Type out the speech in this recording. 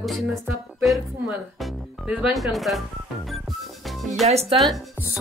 Cocina está perfumada. Les va a encantar. Y ya está.